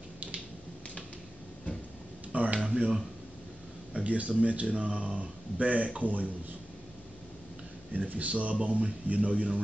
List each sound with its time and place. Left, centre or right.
2.3 s a sound: right
2.6 s speech: centre
4.0 s speech: right
8.1 s speech: right